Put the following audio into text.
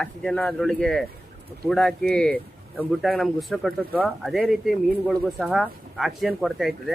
Oxygen ಅದರೊಳಗೆ ಕೂಡಾಕಿ ಬಿಟ್ಟಾಗ ನಮ್ಗೆ ಉಸಿರು ಕಟ್ಟುತ್ತೋ, ಅದೇ ರೀತಿ ಮೀನುಗಳಿಗೂ ಸಹ ಆಕ್ಸಿಜನ್ ಕೊರತೆ ಆಯ್ತದೆ.